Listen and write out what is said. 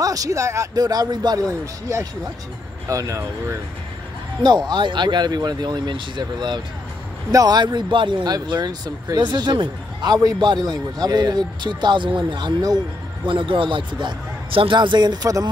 Oh, she like, dude, I read body language. She actually likes you. Oh no, we're. No, I got to be one of the only men she's ever loved. No, I read body language. I've learned some crazy shit. Listen to me. I read body language. I've interviewed 2,000 women. I know when a girl likes a guy. Sometimes they in for the